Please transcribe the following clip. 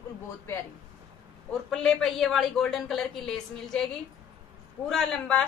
बहुत प्यारी। और पल्ले पे ये वाली गोल्डन कलर की लेस मिल जाएगी, पूरा लंबा।